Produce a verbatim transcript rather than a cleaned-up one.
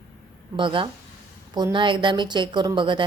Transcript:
बघा, पुन्हा एकदा मी चेक करून बघत आहे.